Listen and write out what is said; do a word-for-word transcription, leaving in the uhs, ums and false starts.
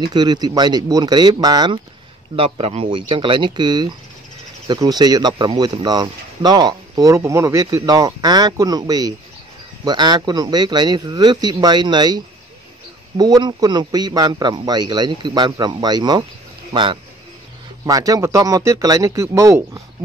នេះគឺឫសទីបីនៃបួនការ៉េបានដប់ប្រាំមួយ។ អញ្ចឹងកន្លែងនេះគឺលោកគ្រូសេយកដប់ប្រាំមួយតម្ដង ដក ព្រោះរូបមន្តរបស់វាគឺដក a គុណនឹង b បើ a គុណនឹង b កន្លែងនេះឫសទីបីនៃបួនគុណនឹងពីរបានប្រាំបី កន្លែងនេះគឺបានប្រាំបីមក។ បាទ បាទ អញ្ចឹងបន្ទាប់មកទៀតកន្លែងនេះគឺបូក។